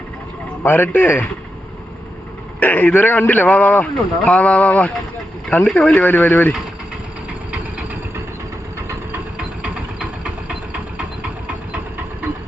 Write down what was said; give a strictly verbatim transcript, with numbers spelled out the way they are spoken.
വരട്ടെ, ഇതുവരെ കണ്ടില്ല. വാ വാ വാ വാ വാ വാ വാ, കണ്ടില്ല. വലി വലി വലി വലി.